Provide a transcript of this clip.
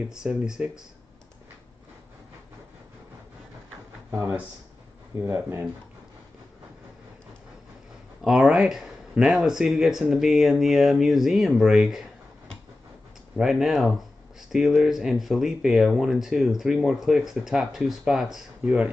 Get the 76. Thomas, give it up, man. All right. Now let's see who gets in to be in the museum break. Right now, Steelers and Felipe are 1 and 2. 3 more clicks, the top 2 spots. You are